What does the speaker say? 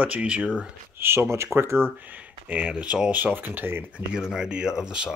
Much easier, so much quicker, and it's all self-contained, and you get an idea of the size.